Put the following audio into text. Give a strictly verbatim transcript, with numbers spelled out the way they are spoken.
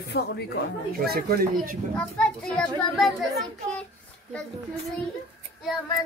Fort lui quand même. Tu vois, c'est quoi les youtubeurs? En fait, il a pas mal à ses pieds. Parce que c'est- il a mal.